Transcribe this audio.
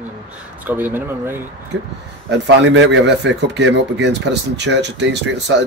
And it's got to be the minimum, really. Good. And finally, mate, we have an FA Cup game up against Penistone Church at Dean Street on Saturday.